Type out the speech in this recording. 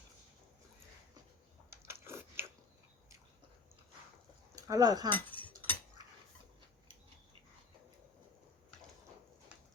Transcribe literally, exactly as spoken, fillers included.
อร่อยค่ะ